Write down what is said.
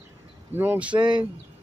You know what I'm saying?